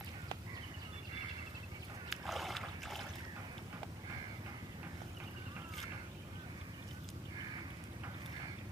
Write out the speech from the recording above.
(no speech)